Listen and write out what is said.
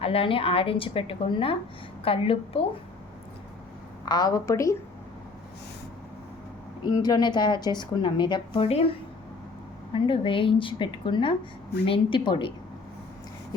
అలానే ఆడించి పెట్టుకున్న కల్లుప్పు, ఆవపొడి, ఇంట్లోనే తయారు చేసుకున్న మిరప్పొడి అండ్ వేయించి పెట్టుకున్న మెంతి పొడి.